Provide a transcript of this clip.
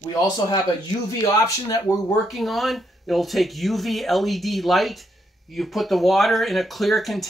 We also have a UV option that we're working on. It'll take UV LED light. You put the water in a clear container.